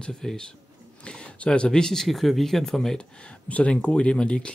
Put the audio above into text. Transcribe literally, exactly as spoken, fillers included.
Interface. Så altså, hvis I skal køre Wiegand-format, så er det en god idé, at man lige.